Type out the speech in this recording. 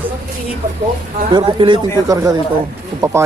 Pero pipilitin ko ikarga dito kung papayag.